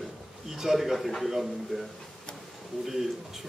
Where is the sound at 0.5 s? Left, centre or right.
Centre.